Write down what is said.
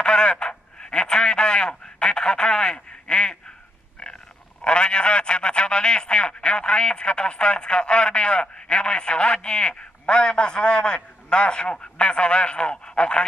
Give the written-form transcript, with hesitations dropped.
Вперед. І цю ідею підхопили і організація націоналістів, і Українська повстанська армія, і ми сьогодні маємо з вами нашу незалежну Україну.